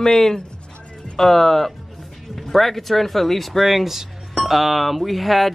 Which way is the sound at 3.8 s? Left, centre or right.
Centre.